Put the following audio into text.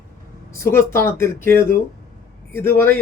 சுகஸ்தானத்தில் கேது. இதுவரை